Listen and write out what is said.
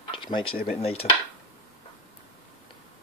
Just makes it a bit neater.